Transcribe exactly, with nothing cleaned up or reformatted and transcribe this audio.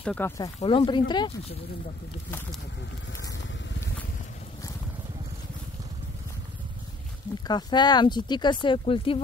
Cafea. O luăm printre? Să vedem dacă găsim ceva. Cafea, am citit că se cultivă.